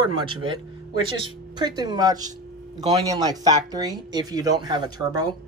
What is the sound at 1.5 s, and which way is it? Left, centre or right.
Speech, centre.